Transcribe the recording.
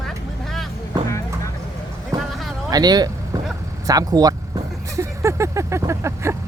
15,000 15,000 ไม่มาละ500 อันนี้3 ขวด